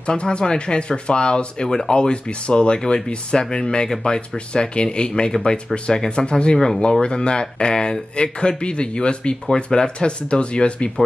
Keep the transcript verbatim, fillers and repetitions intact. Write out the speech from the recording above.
Sometimes when I transfer files, it would always be slow. Like it would be seven megabytes per second, eight megabytes per second, sometimes even lower than that. And it could be the U S B ports, but I've tested those U S B ports.